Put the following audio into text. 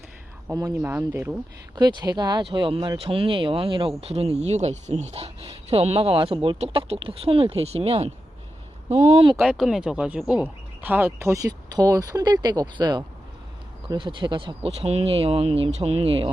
어머니 마음대로. 그래서 제가 저희 엄마를 정리의 여왕이라고 부르는 이유가 있습니다. 저희 엄마가 와서 뭘 뚝딱뚝딱 손을 대시면 너무 깔끔해져 가지고 다 더 손댈 데가 없어요. 그래서 제가 자꾸 정리의 여왕님, 정리의 여왕.